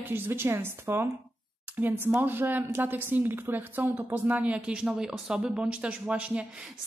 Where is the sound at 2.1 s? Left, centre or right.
Right.